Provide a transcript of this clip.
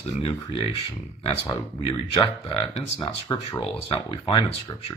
The new creation. That's why we reject that. And it's not scriptural. It's not what we find in Scripture.